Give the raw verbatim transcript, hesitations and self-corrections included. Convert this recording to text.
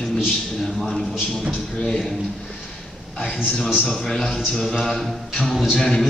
Image in her mind of what she wanted to create, and I consider myself very lucky to have uh, come on the journey with.